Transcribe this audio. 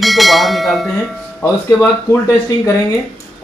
को बाहर निकालते हैं और उसके बाद कूल टेस्टिंग करेंगे।